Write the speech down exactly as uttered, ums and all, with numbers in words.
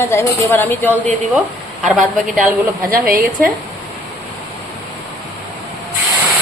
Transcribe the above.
যাই হোক, এবার আমি জল দিয়ে দিব। আর বাদ বাকি ডালগুলো ভাজা হয়ে গেছে।